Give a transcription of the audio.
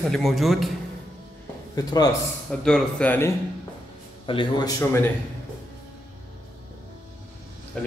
اللي موجود في تراس الدور الثاني اللي هو ال cheminée. اللي.